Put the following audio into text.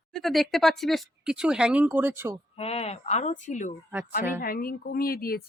তো দেখতে পাচ্ছি বেশ কিছু হ্যাঙ্গিং করেছো। হ্যাঁ, আরো ছিল। আচ্ছা। আমি হ্যাঙ্গিং কমিয়ে দিয়েছি।